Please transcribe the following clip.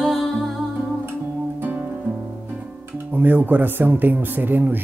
O meu coração tem um sereno.